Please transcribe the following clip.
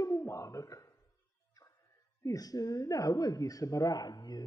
Nu monaco. Disse: no, qua chi se meraglia.